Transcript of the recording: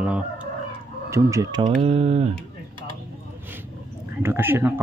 Lo chúng chỉ cho rồi cái xe nó.